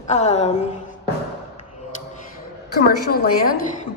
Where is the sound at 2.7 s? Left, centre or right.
Left.